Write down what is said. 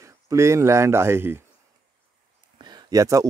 Plain land आहे ही. याचा.